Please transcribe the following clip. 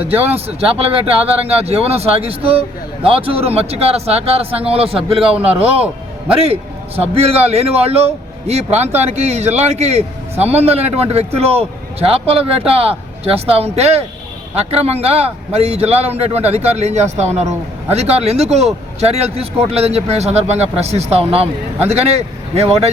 చేపల వేట ఆధారంగా జీవనం సాగిస్తూ దాచూరు మత్స్యకార సహకార సంఘంలో సభ్యులుగా ఉన్నారు. మరి సభ్యులుగా లేని వాళ్ళు, ఈ ప్రాంతానికి ఈ జిల్లానికి సంబంధం లేనటువంటి వ్యక్తులు చేపల వేట చేస్తూ ఉంటే అక్రమంగా మరి ఈ జిల్లాలో ఉండేటువంటి అధికారులు ఏం చేస్తూ ఉన్నారు? అధికారులు ఎందుకు చర్యలు తీసుకోవట్లేదని చెప్పి మేము సందర్భంగా ప్రశ్నిస్తూ ఉన్నాం. అందుకని మేము ఒకటే.